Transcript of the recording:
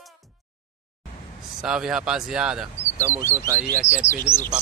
Salve, rapaziada, tamo junto aí, aqui é Pedro do